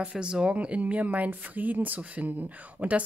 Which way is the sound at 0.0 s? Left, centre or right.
Centre.